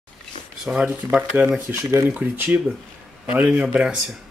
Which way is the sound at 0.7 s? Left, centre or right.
Centre.